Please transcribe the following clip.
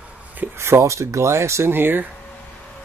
Okay, frosted glass in here.